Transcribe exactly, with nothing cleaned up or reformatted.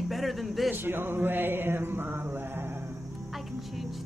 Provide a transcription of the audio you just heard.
Better than this. She don't lay in my lap. I can change.